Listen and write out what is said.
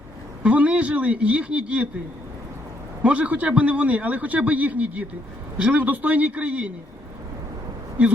Вони жили, їхні діти. Може, хоча б не вони, але хоча б їхні діти жили в достойній країні.